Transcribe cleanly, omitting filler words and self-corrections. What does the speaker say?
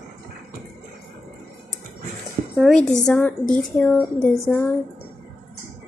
Very detailed design.